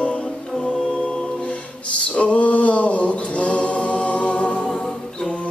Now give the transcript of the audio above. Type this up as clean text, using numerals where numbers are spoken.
So close.